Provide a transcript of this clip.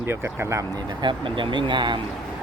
เดียวกับกระหล่ำนี่นะครับ มันยังไม่งาม